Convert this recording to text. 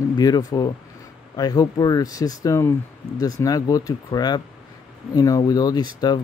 Beautiful. I hope our system does not go to crap, you know, with all this stuff.